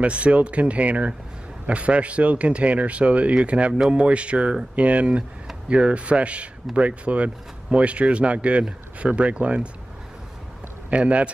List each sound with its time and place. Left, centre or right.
0.0 s a man's voice: right
10.9 s speech: right